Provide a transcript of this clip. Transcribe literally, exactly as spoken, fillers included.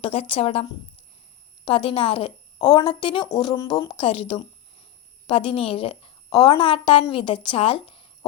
കച്ചവടം. പതിനാറ്. ഓണത്തിന് ഉറുമ്പും കരുതും. പതിനേഴ്. ഓണാട്ടാൻ വിതച്ചാൽ.